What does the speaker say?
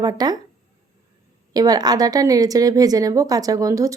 বাটা। এবার আদাটা নেড়েচেড়ে ভেজে নেব, কাঁচা গন্ধ।